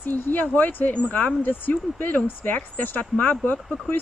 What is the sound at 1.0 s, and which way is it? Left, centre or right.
Speech, left.